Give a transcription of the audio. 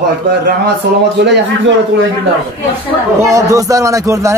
Akbar, rahmat, salomat bo'ling, yaxshi kuzatib tug'ilgan kunlarni. Xo'p, do'stlar, mana ko'rdilar.